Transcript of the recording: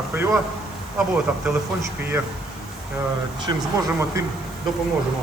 Або там телефончики є. Чим зможемо, тим допоможемо.